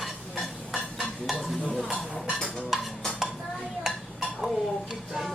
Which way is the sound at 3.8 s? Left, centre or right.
Centre.